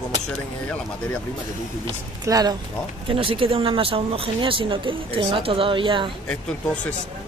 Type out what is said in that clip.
Reconocer en ella la materia prima que tú utilizas. Claro, ¿no? Que no se quede una masa homogénea, sino que tenga todavía. Esto entonces.